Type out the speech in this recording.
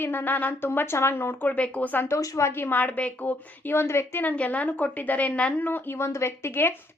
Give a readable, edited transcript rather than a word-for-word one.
ನಾನು ತುಂಬ ಚೆನ್ನಾಗಿ ನೋಡ್ಕೊಳ್ಬೇಕು, ಸಂತೋಷವಾಗಿ ಮಾಡಬೇಕು. ಈ ಒಂದು ವ್ಯಕ್ತಿ ನನಗೆಲ್ಲಾನು ಕೊಟ್ಟಿದ್ದಾರೆ, ನಾನು ಈ ಒಂದು ವ್ಯಕ್ತಿಗೆ.